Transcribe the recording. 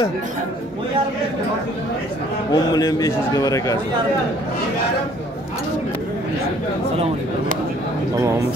10 million 500 ga barakasi. Assalomu alaykum. Tamom.